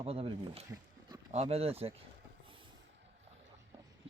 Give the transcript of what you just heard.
Kapatabilirim. Ahmet'e de çek.